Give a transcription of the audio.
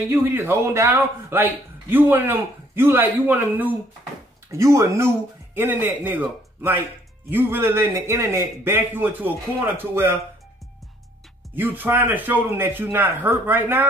You, he just holding down. Like, you one of them, you like, you one of them new, you a new internet nigga. Like, you really letting the internet back you into a corner to where you trying to show them that you're not hurt right now.